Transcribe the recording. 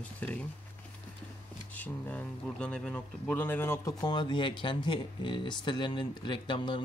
Göstereyim. Şimdiden buradaneve.com'a diye kendi sitelerinin reklamlarını.